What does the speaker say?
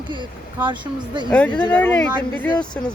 Karşımızda Önceden izleyiciler, onlar öyleydim biliyorsunuz.